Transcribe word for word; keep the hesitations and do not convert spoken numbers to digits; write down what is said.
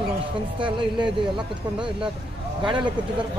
ಸ್ಪಂದಿಸ್ತಾ ಇಲ್ಲ. ಇಲ್ಲೇ ಇದ್ದೀವಿ, ಎಲ್ಲ ಕುತ್ಕೊಂಡು ಇಲ್ಲೇ ಗಾಡಿಯಲ್ಲೇ ಕೂತಿದ್ದಾರೆ.